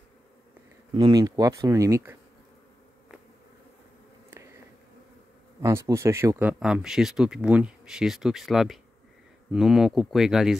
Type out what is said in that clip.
Nu mint cu absolut nimic. Am spus-o și eu că am și stupi buni și stupi slabi. Nu mă ocup cu egalizare.